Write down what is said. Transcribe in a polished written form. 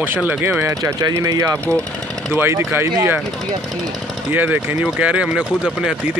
Motion लगे हुए हैं। चाचा जी ने ये आपको दवाई दिखाई भी है। ये देखें जी, वो कह रहे हैं हमने खुद अपने हथी।